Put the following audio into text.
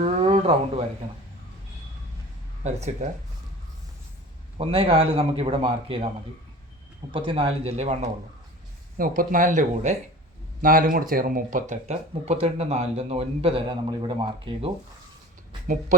Round വരയ്ക്കണം. വരച്ചിട്ട് 1.25 നമുക്കിവിടെ മാർക്ക് ചെയ്താൽ മതി. 34 ഇഞ്ചല്ലേ വണ്ണമുള്ളൂ. 34-ന്റെ കൂടെ 4 കൂടെ ചേർന്ന് 38. 38-ന്റെ 4-ൽ നിന്ന് 9.5 നമ്മളിവിടെ മാർക്ക് ചെയ്തു.